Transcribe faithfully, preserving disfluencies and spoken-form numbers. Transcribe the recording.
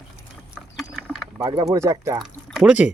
বাগদা পড়েছে একটা। পড়েছে।